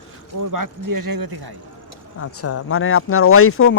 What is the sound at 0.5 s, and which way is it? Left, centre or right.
Speech, right.